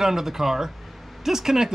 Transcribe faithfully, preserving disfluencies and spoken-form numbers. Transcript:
Under the car, disconnect.